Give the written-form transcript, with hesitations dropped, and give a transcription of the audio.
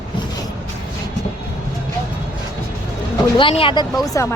ભૂલવાની આદત બહુ છે.